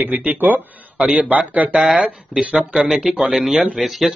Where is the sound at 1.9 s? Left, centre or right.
Right.